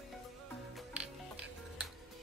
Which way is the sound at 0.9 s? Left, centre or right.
Centre.